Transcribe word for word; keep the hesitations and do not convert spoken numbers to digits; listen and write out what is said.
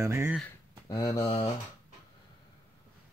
Down here, and uh.